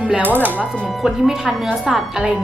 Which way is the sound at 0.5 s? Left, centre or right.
Centre.